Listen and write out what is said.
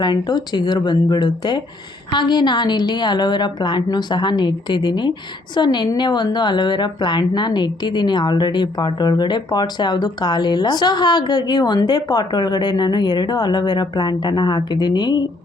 Plant ಚಿಗುರು ಬಂದ್ಬಿಡುತ್ತೆ. ಹಾಗೆ ನಾನಿಲ್ಲಿ ಅಲೋವೆರಾ ಪ್ಲ್ಯಾಂಟ್ನೂ ಸಹ ನೆಟ್ಟಿದ್ದೀನಿ. ಸೊ ನಿನ್ನೆ ಒಂದು ಅಲೋವೆರಾ ಪ್ಲ್ಯಾಂಟ್ನ ನೆಟ್ಟಿದ್ದೀನಿ ಆಲ್ರೆಡಿ ಪಾಟ್ ಒಳಗಡೆ. ಪಾಟ್ಸ್ ಯಾವುದು ಖಾಲಿ ಇಲ್ಲ. ಸೊ ಹಾಗಾಗಿ ಒಂದೇ ಪಾಟ್ ಒಳಗಡೆ ನಾನು ಎರಡು ಅಲೋವೆರಾ ಪ್ಲ್ಯಾಂಟನ್ನು ಹಾಕಿದ್ದೀನಿ.